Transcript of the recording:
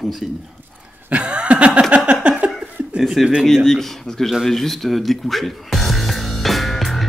Consigne. Et c'est véridique, parce que j'avais juste découché.